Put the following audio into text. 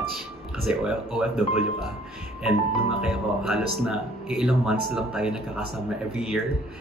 Kasi OFW ka. And lumaki ako, halos na ilang months lang tayo nagkakasama every year.